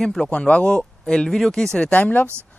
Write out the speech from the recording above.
Ejemplo, cuando hago el vídeo que hice de timelapse,